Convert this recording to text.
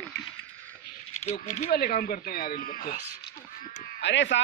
बेवकूफी वाले काम करते हैं यार ये बच्चे। अरे।